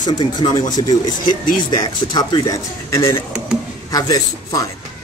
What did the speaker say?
Something Konami wants to do is hit these decks, the top 3 decks, and then have this fine.